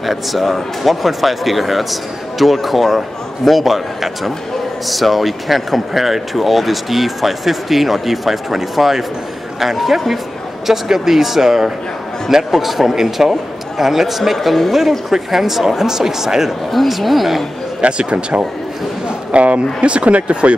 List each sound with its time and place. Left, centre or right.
0.0 s speech: centre
16.7 s speech: centre
17.8 s speech: right